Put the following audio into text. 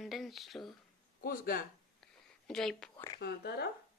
କୋଉ ଗାଁ? ଜୟପୁର। ହଁ, ତାର?